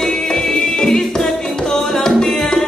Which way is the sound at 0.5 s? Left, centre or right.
Centre.